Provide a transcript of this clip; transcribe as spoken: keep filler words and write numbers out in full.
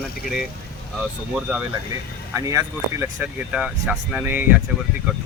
तिकडे अ, समोर जावे लागले आणि याच गोष्टी लक्षात घेता शासनाने याच्यावरती कठोर.